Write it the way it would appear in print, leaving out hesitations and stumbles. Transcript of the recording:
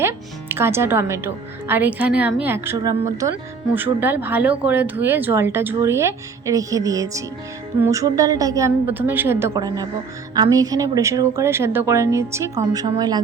কাঁচা টমেটো। আর এখানে আমি 100 গ্রাম মতন মুসুর ডাল ভালো করে ধুয়ে জলটা ঝরিয়ে রেখে দিয়েছি। মুসুর ডালটাকে আমি প্রথমে সেদ্ধ করে নেব। আমি এখানে প্রেশার কুকারে সেদ্ধ করে নিচ্ছি, কম সময়।